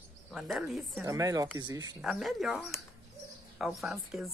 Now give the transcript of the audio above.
Uma delícia, né? É a melhor que existe, né? A melhor alface que existe.